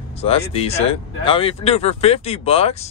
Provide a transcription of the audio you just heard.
So that's decent. I mean, dude, for 50 bucks.